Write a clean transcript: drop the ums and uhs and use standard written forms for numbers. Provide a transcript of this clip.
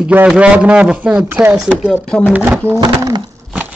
You guys are all going to have a fantastic upcoming weekend.